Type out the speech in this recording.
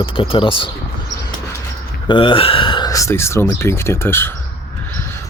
Teraz z tej strony pięknie też.